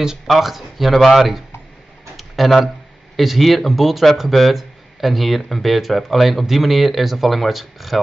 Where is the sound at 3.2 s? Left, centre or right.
Centre.